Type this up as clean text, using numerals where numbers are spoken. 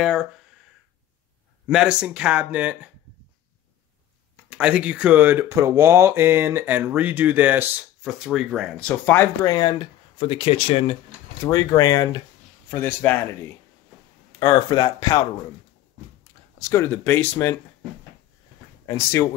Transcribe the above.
Medicine cabinet. I think you could put a wall in and redo this for 3 grand. So 5 grand for the kitchen, 3 grand for this vanity, or for that powder room. Let's go to the basement and see what